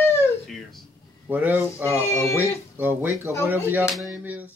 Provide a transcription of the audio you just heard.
Cheers. Whatever, awake, or whatever y'all name is.